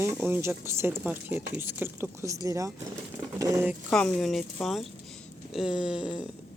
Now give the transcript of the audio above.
Oyuncak puset var, fiyatı 149 lira. Kamyonet var.